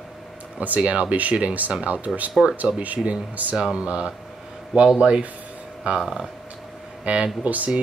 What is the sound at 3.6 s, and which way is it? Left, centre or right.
Speech, right.